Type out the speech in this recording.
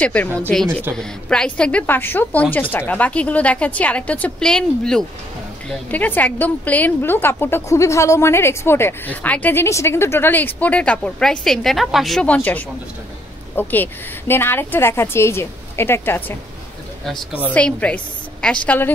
স্টেপের মধ্যে, এই যে প্রাইস থাকবে 550 টাকা। বাকিগুলো দেখাচ্ছি। আরেকটা হচ্ছে প্লেন ব্লু, ঠিক আছে, একদম প্লেন ব্লু, কাপড়টা খুবই ভালো মানের, এক্সপোর্টের। আরেকটা জিনিস, সেটা কিন্তু টোটালি এক্সপোর্টের কাপড়, প্রাইস সেম তাই না? 550। ওকে, দেন আরেকটা দেখাচ্ছি, এই যে এটা একটা আছে, same price, ash কালারের।